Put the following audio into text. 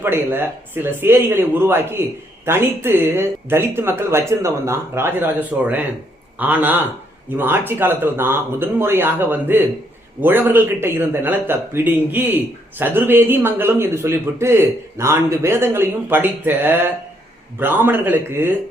அடிப்படையில சில சேரிகளை உருவாக்கி தனித்து தலித்து மக்கள் வச்சிருந்தவன் தான் ராஜராஜ சோழன். ஆனா இவன் ஆட்சி காலத்துல தான் முதன்முறையாக வந்து உழவர்கள் கிட்ட இருந்த நிலத்தை பிடுங்கி சதுர்வேதி மங்கலம் என்று சொல்லிவிட்டு 4 வேதங்களையும் படித்த பிராமணர்களுக்கு